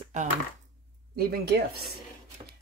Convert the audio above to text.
Even gifts.